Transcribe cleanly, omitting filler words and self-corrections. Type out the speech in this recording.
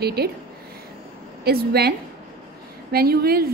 Is when you will